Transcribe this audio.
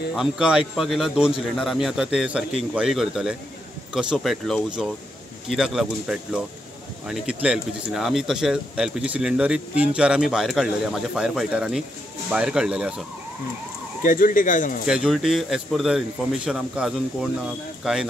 आमकां आयकपाक येयला 2 सिलिंडर. आमी आतां ते सारकी इन्क्वायरी करतले, कसो पेटलो उजो, कित्याक लागून पेटलो आनी कितले LPG cylinder. आमी तशे LPG सिलिंडरूय 3-4 आमी भायर काडलेले, म्हाज्या फायर फायटरांनी भायर काडलेले आसा. कॅज्युअलिटी काय सांगा? Casualty as per the information आमकां अजून कोण कांय ना.